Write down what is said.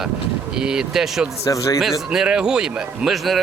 І те, що Це вже ми не реагуємо, ми ж не